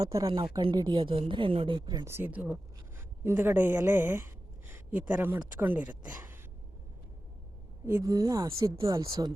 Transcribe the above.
ಯಾವ ಥರ ನಾವು ಕಂಡುಹಿಡಿಯೋದು ಅಂದರೆ, ನೋಡಿ ಫ್ರೆಂಡ್ಸ್, ಇದು ಹಿಂದ್ಗಡೆ ಎಲೆ ಈ ಥರ ಮಡ್ಚ್ಕೊಂಡಿರುತ್ತೆ. ಇದನ್ನು ಸಿದ್ದು ಹಲಸು.